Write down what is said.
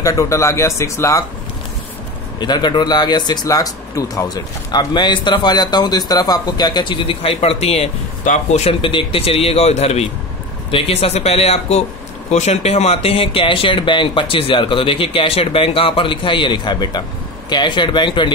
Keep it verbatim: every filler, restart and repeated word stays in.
का टोटल आ गया सिक्स लाख, इधर का टोटल आ गया six lakh two thousand. अब मैं इस तरफ आ जाता हूं तो इस तरफ आपको क्या क्या चीजें दिखाई पड़ती हैं तो आप क्वेश्चन पे देखते चलिएगा और इधर भी। देखिए सबसे पहले आपको क्वेश्चन पे हम आते हैं cash at bank पच्चीस हजार का। तो देखिए cash at bank कहाँ पर लिखा है, ये लिखा है बेटा cash at bank twenty.